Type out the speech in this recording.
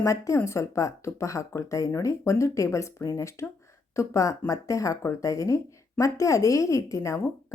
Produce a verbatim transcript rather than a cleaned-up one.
ಮತ್ತೆ ಒಂದು ಸ್ವಲ್ಪ ತುಪ್ಪ ಹಾಕ್ಕೊಳ್ತಾ ಇದ್ದೀನಿ ನೋಡಿ. ಒಂದು ಟೇಬಲ್ ಸ್ಪೂನಿನಷ್ಟು ತುಪ್ಪ ಮತ್ತೆ ಹಾಕ್ಕೊಳ್ತಾ ಇದ್ದೀನಿ. ಮತ್ತೆ ಅದೇ ರೀತಿ ನಾವು.